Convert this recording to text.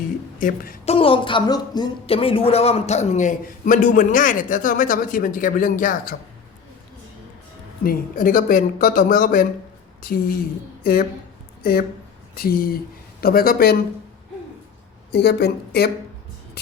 F ต้องลองทำแล้วจะไม่รู้นะว่ามันทำยังไง มันดูเหมือนง่ายแต่ถ้าไม่ทำสักทีมันจะกลายเป็นเรื่องยากครับ นี่ อันนี้ก็เป็นก็ต่อเมื่อก็เป็น T F F T ต่อไปก็เป็น นี่ก็เป็น F.